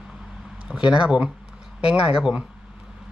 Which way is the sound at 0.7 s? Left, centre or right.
Centre.